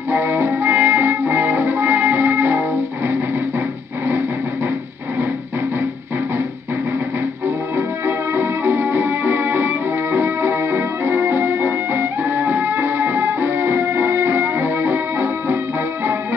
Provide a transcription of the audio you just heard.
(no speech)